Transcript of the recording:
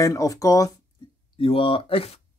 And of course, you are